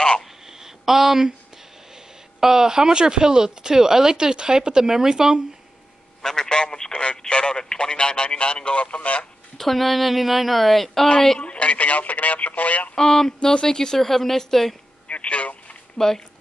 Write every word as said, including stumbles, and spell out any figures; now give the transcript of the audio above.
Um, uh, how much are pillows, too? I like the type with the memory foam. Memory foam is going to start out at twenty-nine ninety-nine and go up from there. twenty-nine ninety-nine, alright. Alright. Anything else I can answer for you? Um, no, thank you, sir. Have a nice day. You too. Bye.